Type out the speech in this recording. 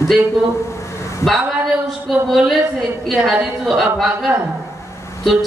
देखो, बाबा ने उसको बोले थे कि हरि तो अभागा है, तो।